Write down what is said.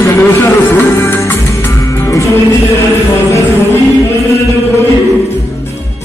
Wengine wazazi wawili na wengine wawili.